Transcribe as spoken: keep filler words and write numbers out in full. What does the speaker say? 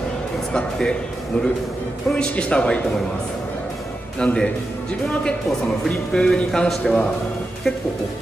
を使って乗る、これを意識した方がいいと思います。なんで自分は結構そのフリップに関しては結構こう。